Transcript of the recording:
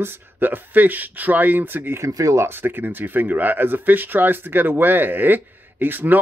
That a fish trying to, you can feel that sticking into your finger, right? As a fish tries to get away, it's not